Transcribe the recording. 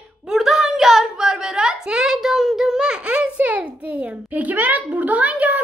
Burada hangi harf var Berat? Sen dondurma en sevdiğim. Peki Berat, burada hangi harf